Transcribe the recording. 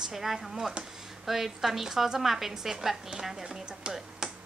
ใช้ได้ทั้งหมดโดยตอนนี้เขาจะมาเป็นเซตแบบนี้นะ เดี๋ยวเมย์จะเปิด